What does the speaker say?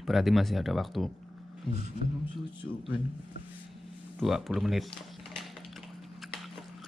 Berarti masih ada waktu Minum susu ben. 20 menit.